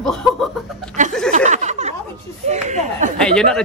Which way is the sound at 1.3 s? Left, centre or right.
Right.